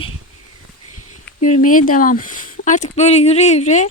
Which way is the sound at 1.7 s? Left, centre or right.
Left.